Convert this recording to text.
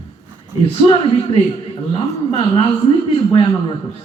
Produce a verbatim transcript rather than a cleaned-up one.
এই সূরার ভিতরে লম্বা রাজনীতির বয়ান আল্লাহ করছে।